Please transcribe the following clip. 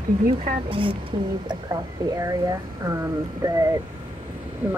Do you have any keys across the area that